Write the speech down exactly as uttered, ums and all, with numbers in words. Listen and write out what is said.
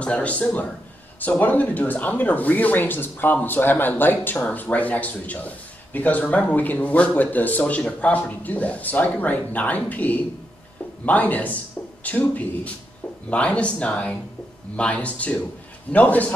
That are similar. So what I'm gonna do is I'm gonna rearrange this problem so I have my like terms right next to each other. Because remember, we can work with the associative property to do that. So I can write nine p minus two p minus nine minus two. Notice